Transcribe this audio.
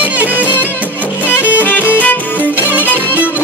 (no speech)